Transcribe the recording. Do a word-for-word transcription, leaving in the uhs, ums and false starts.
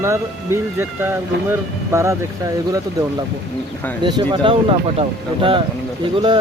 খানার বিল যেটা, রুমের ভাড়া যেটা, এগুলো তো দেওয়ান লাগবো। দেশে হ্যাঁ, দিতে হবে। পাঠাও না পাঠাও, এটা কোনো ব্যাপার। এগুলা।